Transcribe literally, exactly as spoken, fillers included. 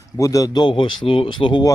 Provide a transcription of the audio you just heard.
Буде довго слугувати.